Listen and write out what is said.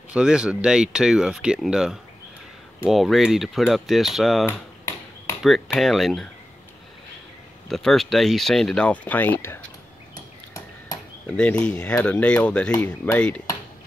So this is day two of getting the wall ready to put up this brick paneling. The first day he sanded off paint, and then he had a nail that he made.